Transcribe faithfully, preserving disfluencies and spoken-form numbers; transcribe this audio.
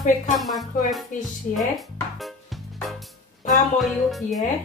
African mackerel fish here, palm oil here.